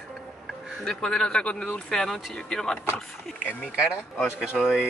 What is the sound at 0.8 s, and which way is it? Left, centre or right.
Speech, centre.